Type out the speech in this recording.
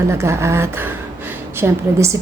Talaga at syempre.